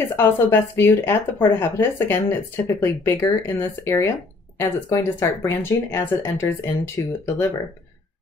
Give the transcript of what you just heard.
It's also best viewed at the porta hepatis. Again, it's typically bigger in this area as it's going to start branching as it enters into the liver.